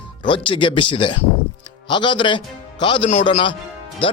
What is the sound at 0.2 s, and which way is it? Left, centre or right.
A man's voice, centre.